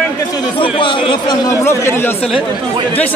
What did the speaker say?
Pourquoi reprendre l'enveloppe qui est déjà scellée?